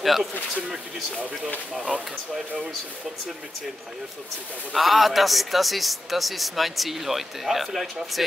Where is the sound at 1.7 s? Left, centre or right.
Centre.